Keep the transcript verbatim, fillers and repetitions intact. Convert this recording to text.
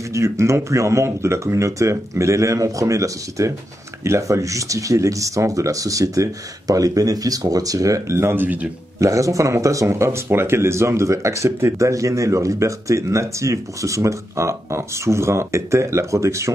Non plus un membre de la communauté, mais l'élément premier de la société, il a fallu justifier l'existence de la société par les bénéfices qu'en retirait l'individu. La raison fondamentale selon Hobbes pour laquelle les hommes devaient accepter d'aliéner leur liberté native pour se soumettre à un souverain était la protection.